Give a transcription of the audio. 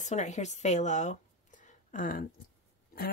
This one right here is Phthalo. I